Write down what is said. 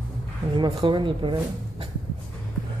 El más joven del programa.